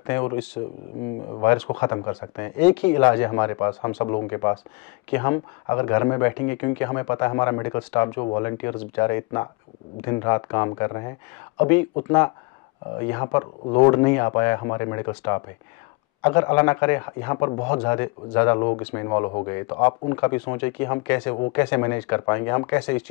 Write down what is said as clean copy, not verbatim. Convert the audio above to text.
हैं और इस वायरस को ख़त्म कर सकते हैं। एक ही इलाज है हमारे पास, हम सब लोगों के पास, कि हम अगर घर में बैठेंगे, क्योंकि हमें पता है हमारा मेडिकल स्टाफ जो वॉलंटियर्स बेचारे इतना दिन रात काम कर रहे हैं, अभी उतना यहाँ पर लोड नहीं आ पाया है हमारे मेडिकल स्टाफ है। अगर अल्लाह ना करे यहाँ पर बहुत ज़्यादा लोग इसमें इन्वॉल्व हो गए, तो आप उनका भी सोचें कि हम कैसे, वो कैसे मैनेज कर पाएंगे, हम कैसे इस।